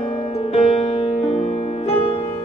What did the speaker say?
(no speech)